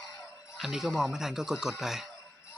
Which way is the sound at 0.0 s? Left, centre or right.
Left.